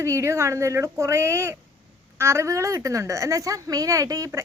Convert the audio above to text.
Video കാണുന്നതിലൂടെ കുറേ അറിവുകൾ കിട്ടുന്നുണ്ട്. എന്ന് വെച്ചാൽ മെയിനായിട്ട് ഈ